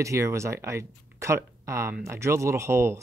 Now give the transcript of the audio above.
Here was I drilled a little hole.